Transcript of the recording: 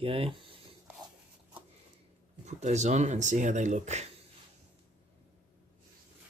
Go. Put those on and see how they look.